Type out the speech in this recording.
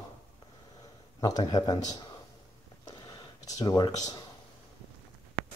Nothing happens. It still works.